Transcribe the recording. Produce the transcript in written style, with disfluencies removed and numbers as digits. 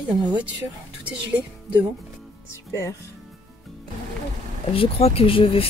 Dans ma voiture, tout est gelé devant. Super. Je crois que je vais